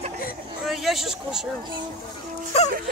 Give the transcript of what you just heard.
Я сейчас кушаю.